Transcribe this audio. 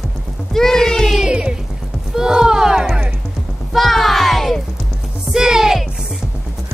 3, 4, 5, 6.